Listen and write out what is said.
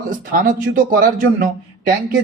স্থানচ্যুত করার জন্য ট্যাঙ্কে।